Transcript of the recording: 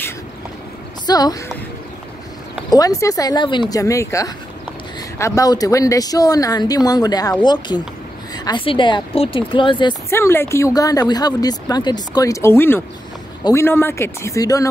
So, one thing I love in Jamaica about when the Sean and Mwango, they are walking, I see they are putting clothes. Same like Uganda, we have this market, it's called it Owino. Owino Market. If you don't know.